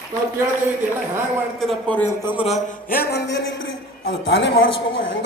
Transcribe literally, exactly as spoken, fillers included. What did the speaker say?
ನಾವು ಕೇಳ್ತೇವೆ, ಇದೆಲ್ಲ ಹ್ಯಾಂಗೆ ಮಾಡ್ತೀರಪ್ಪ ಅವ್ರಿ ಅಂತಂದ್ರೆ, ಏ ನಂದೇನಿಲ್ರಿ, ಅದು ತಾನೇ ಮಾಡಿಸ್ಕೊಂಬ ಹೆಂಗೆ.